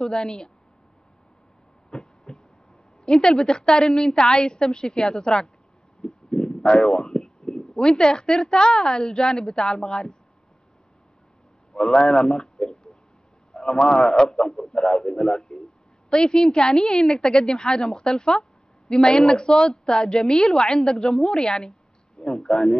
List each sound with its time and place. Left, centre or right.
0.0 s a woman's voice: left
1.9 s a sound: centre
3.1 s a woman's voice: left
6.0 s a sound: left
7.2 s a woman's voice: centre
11.7 s a man's voice: centre